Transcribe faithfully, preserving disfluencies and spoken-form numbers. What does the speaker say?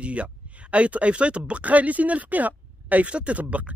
اي اي يطبق غير اللي سينا الفقيه، اي فتا تطبق.